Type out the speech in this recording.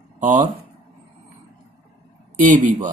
और AB bar.